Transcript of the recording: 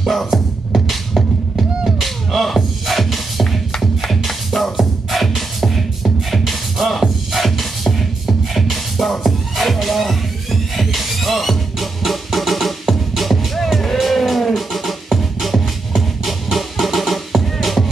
Bounce. Bounce. Bounce. Oh là là.